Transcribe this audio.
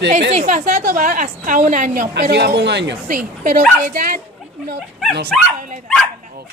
El sulfato va a un año. Pero, Aquí va por un año. Sí, pero de edad no. No sé. La edad, ¿verdad?